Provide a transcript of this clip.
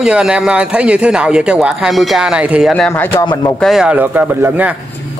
Như anh em thấy như thế nào về cái quạt 20k này thì anh em hãy cho mình một cái lượt bình luận nha.